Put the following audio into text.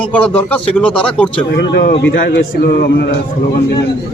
করা দরকার সেগুলো তারা করছে না। এখানে তো বিধায়ক এসেছিল, আপনারা স্লোগান দিলেন।